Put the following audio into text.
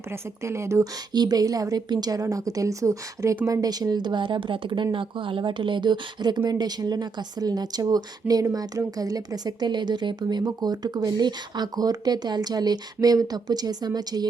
ప్రసక్తే లేదు. ఈ బెయిల్ ఎవరు ఇప్పించారో నాకు తెలుసు. రికమెండేషన్ల ద్వారా బ్రతకడం నాకు అలవాటు లేదు. రికమెండేషన్లు నాకు అస్సలు నచ్చవు. నేను మాత్రం కదిలే ప్రసక్తే లేదు. రేపు మేము కోర్టుకు వెళ్ళి ఆ కోర్టే తేల్చాలి మేము తప్పు చేశామా.